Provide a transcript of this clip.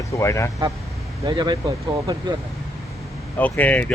สวยนะ ครับ เดี๋ยวจะไปเปิดโชว์เพื่อนๆหน่อย โอเค